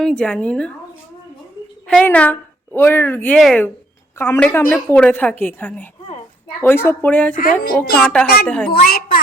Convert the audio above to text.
আমি জানি না। হ্যাঁ না, ওর ইয়ে কামড়ে কামড়ে পড়ে থাকে এখানে, ওই সব পড়ে আছে দেখ, ও কাঁটা হাতে হয় না।